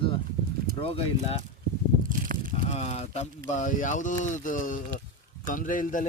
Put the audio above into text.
ರೋಗ ಇಲ್ಲ, ಯಾವುದು ತೊಂದರೆ ಇಲ್ದಲೆ.